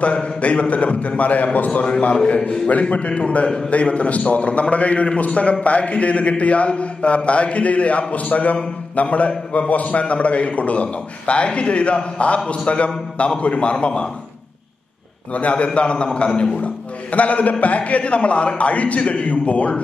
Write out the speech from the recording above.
ദൈവത്തിന്റെ ഭൃത്യന്മാരായ അപ്പോസ്തലന്മാർക്ക് വെളിപ്പെട്ടിട്ടുണ്ട്. ദൈവത്തിന് സ്തോത്രം. നമ്മുടെ കയ്യിൽ ഒരു പുസ്തകം പാക്ക് ചെയ്ത് കിട്ടിയാൽ, പാക്ക് ചെയ്ത ആ പുസ്തകം നമ്മുടെ പോസ്റ്റ്മാൻ നമ്മുടെ കയ്യിൽ കൊണ്ടുതന്നു. പാക്ക് ചെയ്ത ആ പുസ്തകം നമുക്കൊരു മർമ്മമാണ് എന്ന് പറഞ്ഞാൽ അതെന്താണെന്ന് നമുക്ക് അറിഞ്ഞുകൂടാ. എന്നാൽ അതിന്റെ പാക്കേജ് നമ്മൾ അഴിച്ചു കഴിയുമ്പോൾ